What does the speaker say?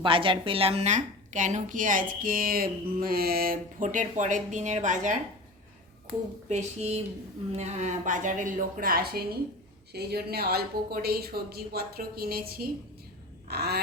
বাজার পেলাম না, কেন কি আজকে ভোটের পরের দিনের বাজার, খুব বেশি বাজারের লোকরা আসেনি, সেই জন্যে অল্প করেই সবজিপত্র কিনেছি। আর।